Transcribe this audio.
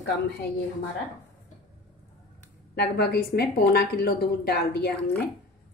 कम है ये हमारा, लगभग इसमें 0.75 किलो दूध डाल दिया हमने।